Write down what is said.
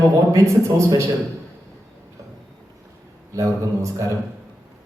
What makes it so special? എല്ലാവർക്കും നമസ്കാരം.